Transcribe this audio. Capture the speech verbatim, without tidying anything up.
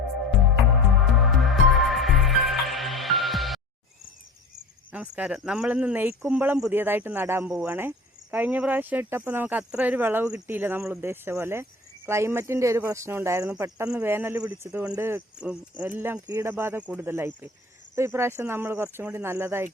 നമസ്കാരം. നമ്മളിന്ന് നെയ്ക്കുമ്പളം പുതിയതായിട്ട് നടാൻ പോവുകയാണേ. കഴിഞ്ഞ പ്രാവശ്യം ഇട്ടപ്പോൾ നമുക്ക് അത്ര ഒരു വിളവ് കിട്ടിയില്ല നമ്മൾ ഉദ്ദേശിച്ച പോലെ. ക്ലൈമറ്റിന്റെ ഒരു പ്രശ്നം ഉണ്ടായിരുന്നു. പെട്ടെന്ന് വേനൽ പിടിച്ചതുകൊണ്ട് എല്ലാം കീടബാധ കൂടുതലായിപ്പോയി. അപ്പോൾ ഈ പ്രാവശ്യം നമ്മൾ കുറച്ചും കൂടി നല്ലതായിട്ട്.